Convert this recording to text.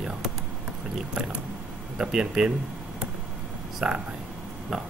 ຽວ ກໍຍິງໄປເນາະ ກໍປ່ຽນເປັນ 3 ໃຫ້ເນາະ.